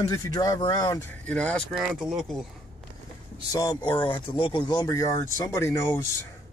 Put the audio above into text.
If you drive around, you know, ask around at the local or at the local lumber yard, somebody knows.